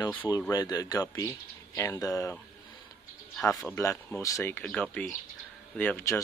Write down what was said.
Full red guppy and half a black mosaic guppy. They have just